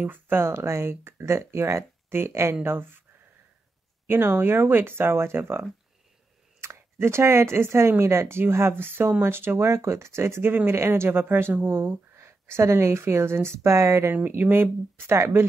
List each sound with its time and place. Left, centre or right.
0.0 s speech: right
4.1 s speech: right
14.1 s speech: right